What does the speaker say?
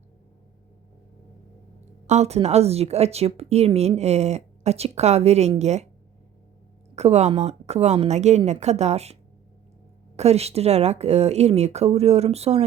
Altını azıcık açıp irmiğin açık kahverengi kıvamına gelene kadar karıştırarak irmiği kavuruyorum. Sonra